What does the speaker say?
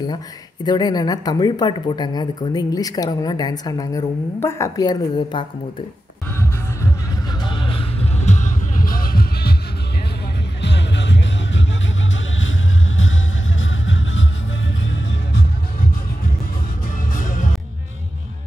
இதோட என்னென்னா தமிழ் பாட்டு போட்டாங்க. அதுக்கு வந்து இங்கிலீஷ்காரவங்களாம் டான்ஸ் ஆடினாங்க. ரொம்ப ஹாப்பியாக இருந்தது பார்க்கும்போது.